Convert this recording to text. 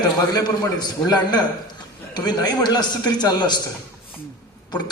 मागल्याप्रमाणेच म्हणलं, अण्णा, तुम्ही नाही म्हटलं असतं तरी चाललं असतं. पण.